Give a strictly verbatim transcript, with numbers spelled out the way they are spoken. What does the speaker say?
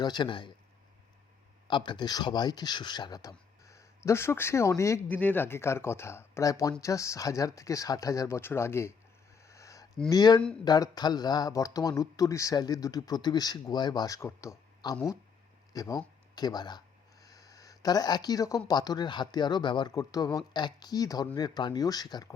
রচনায় আপনাদের সবাইকে সুস্বাগতম। দর্শক, সে অনেক দিনের আগেকার কথা, প্রায় পঞ্চাশ হাজার থেকে ষাট হাজার বছর আগে নিয়ান্ডারথালরা বর্তমান উত্তর ইসরায়েলের দুটি প্রতিবেশী গুহায় বাস করত, আমুদ এবং কেবারা। তারা একই রকম পাথরের হাতিয়ারও ব্যবহার করত এবং একই ধরনের প্রাণীও শিকার করত।